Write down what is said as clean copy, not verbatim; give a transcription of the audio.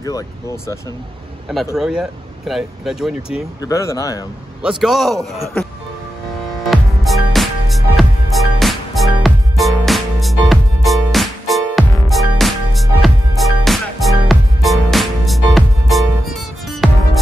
Good, like, little session. Am I pro yet? Can I join your team? You're better than I am. Let's go!